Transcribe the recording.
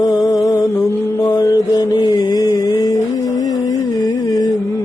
Var benim.